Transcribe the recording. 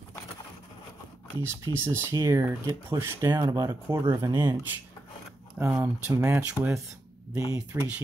These pieces here get pushed down about 1/4 of an inch to match with the 3